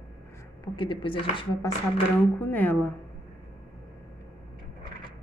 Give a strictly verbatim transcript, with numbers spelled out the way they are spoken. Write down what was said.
Porque depois a gente vai passar branco nela.